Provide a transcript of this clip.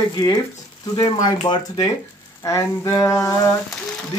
Gift today my birthday, and.